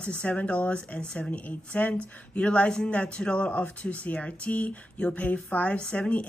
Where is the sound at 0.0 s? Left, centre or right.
Centre.